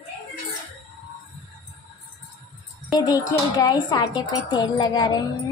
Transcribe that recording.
ये देखिए गाइस, आटे पे तेल लगा रहे हैं।